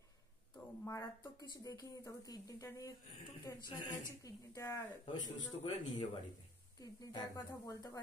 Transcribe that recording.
তো মারাত্মক কিছু দেখিনি, তবে কিডনিটা নিয়ে একটু টেনশন আছে। কিডনিটা তবে সুস্থ করে নিয়ে বাড়িতে। কিডনিটার কথা বলতে পারছি।